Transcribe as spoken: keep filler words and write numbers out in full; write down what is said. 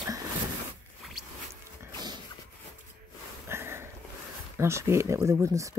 And I should be eating it with a wooden spoon.